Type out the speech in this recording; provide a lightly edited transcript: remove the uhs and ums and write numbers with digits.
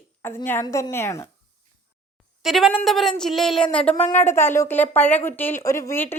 അത് ഞാൻ തന്നെയാണ്. തിരുവനന്തപുരം ജില്ലയിലെ നെടുമങ്ങാട് താലൂക്കിലെ പഴകുറ്റിയിൽ ഒരു വീട്ടിൽ